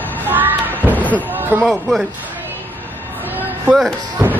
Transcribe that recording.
Come on, push. Push.